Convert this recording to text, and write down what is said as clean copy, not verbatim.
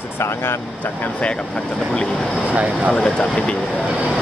ศึกษางานจัดงานแฟร์กับทางจันทบุรี ใช่ครับ เราจะจัดให้ดี